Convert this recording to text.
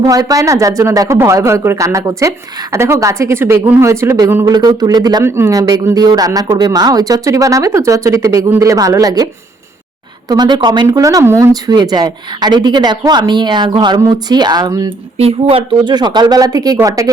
ভয় পায় না, যার জন্য দেখো ভয় ভয় করে কান্না করছে। আর দেখো গাছে কিছু বেগুন হয়েছিল, বেগুনগুলোকেও তুলে দিলাম। বেগুন দিয়েও রান্না করবে মা, ওই চচ্চড়ি বানাবে, তো চচ্চড়িতে বেগুন দিলে ভালো লাগে। তোমাদের কমেন্টগুলো না মন ছুঁয়ে যায়। আর এদিকে দেখো আমি ঘর মুছছি। পিহু আর তোজো সকালবেলা থেকে ঘরটাকে